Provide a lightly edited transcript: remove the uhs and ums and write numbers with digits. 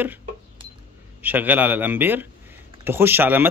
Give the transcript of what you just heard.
شغال على الامبير. تخش على.